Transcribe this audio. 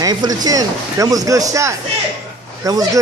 Aim for the chin. That was good shot. That was good.